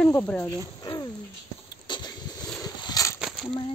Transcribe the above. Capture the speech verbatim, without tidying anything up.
ಗೊಬ್ಬರ ಯಾವುದು?